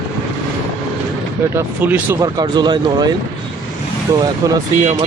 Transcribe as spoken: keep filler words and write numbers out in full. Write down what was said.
এটা police super কার্যালয় নড়াইল। তো এখন আছি আমার।